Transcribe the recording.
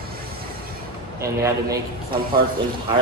And they had to make some parts entirely.